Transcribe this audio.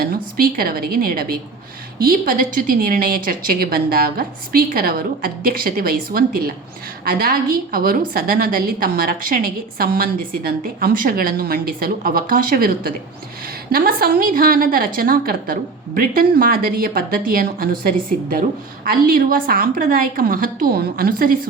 Speaker ಅವರಿಗೆ ನೀಡಬೇಕು. ಈ ಪದಚ್ಯುತಿ ನಿರ್ಣಯ ಚರ್ಚೆಗೆ ಬಂದಾಗ ಸ್ಪೀಕರ್ ಅವರು ಅಧ್ಯಕ್ಷತೆ ವಹಿಸುವಂತಿಲ್ಲ. ಆದಾಗ್ಯೂ ಅವರು ಸದನದಲ್ಲಿ ತಮ್ಮ ರಕ್ಷಣೆಗೆ ಸಂಬಂಧಿಸಿದಂತೆ ಅಂಶಗಳನ್ನು ಮಂಡಿಸಲು ಅವಕಾಶವಿರುತ್ತದೆ. ನಮ್ಮ ಸಂವಿಧಾನದ ರಚನಾಕರ್ತರು ಬ್ರಿಟನ್ ಮಾದರಿಯ ಪದ್ಧತಿಯನ್ನು ಅನುಸರಿಸಿದ್ದರೂ ಅಲ್ಲಿರುವ ಸಾಂಪ್ರದಾಯಿಕ ಮಹತ್ವವನ್ನು ಅನುಸರಿಸುವ.